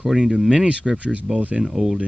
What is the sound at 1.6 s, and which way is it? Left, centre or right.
Speech, centre.